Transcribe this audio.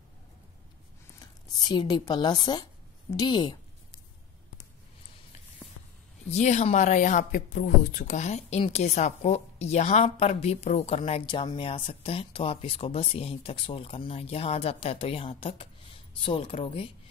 CD plus DA। ये हमारा यहाँ पे प्रूव हो चुका है। इन केस आपको यहाँ पर भी प्रूव करना एग्जाम में आ सकता है, तो आप इसको बस यहीं तक सोल्व करना है। यहाँ आ जाता है तो यहाँ तक सोल्व करोगे।